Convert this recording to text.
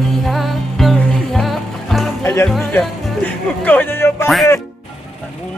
Ayat tiga. Muko je yo pare. Tak guno.